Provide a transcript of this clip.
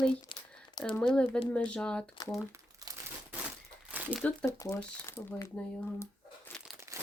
Миле ведмежатко. І тут також видно його.